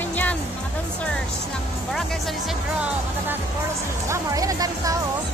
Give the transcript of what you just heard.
Yan, mga dancers ng Barangay San Isidro, Malabago, Carlos Samar. Ayan, ang daming tao.